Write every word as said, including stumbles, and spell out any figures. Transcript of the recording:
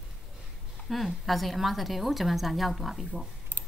ဟွန်းဒါဆိုရင်အမစက်ထဲကိုဂျပန်စာရောက်သွားပြီပေါ့။